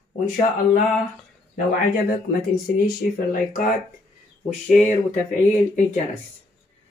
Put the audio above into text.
وإن شاء الله لو عجبك ما تنسنيش في اللايكات وال share وتفعيل الجرس.